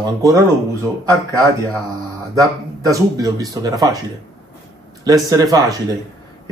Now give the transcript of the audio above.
Ancora lo uso. Arcadia da subito ho visto che era facile. L'essere facile.